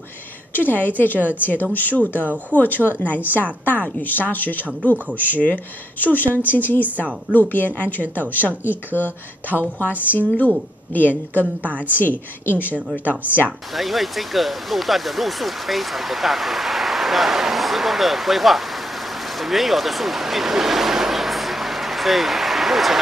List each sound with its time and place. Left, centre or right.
0.5 s speech: left
13.7 s speech: centre